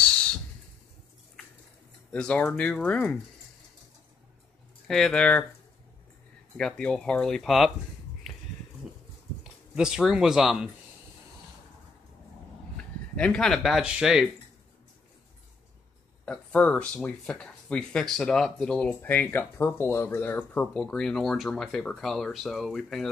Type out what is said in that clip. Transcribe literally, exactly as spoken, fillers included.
This is our new room. Hey there. Got the old Harley pup. This room was um in kind of bad shape at first, and we fi- we fixed it up, did a little paint, got purple over there. Purple, green, and orange are my favorite color, so we painted.